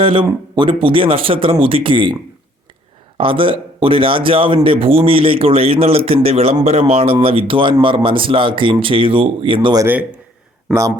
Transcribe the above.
ഒരു പുതിയ നക്ഷത്രം ഉദിക്കുകയും അത് ഒരു രാജാവിന്റെ ഭൂമിയിലേക്കുള്ള എഴുന്നള്ളത്തിന്റെ വിളംബരമാണെന്ന് വിദ്വാൻമാർ മനസ്സിലാക്കുകയും ചെയ്തു എന്നുവരെ നാം.